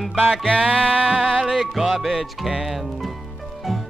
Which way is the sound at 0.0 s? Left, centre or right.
Centre.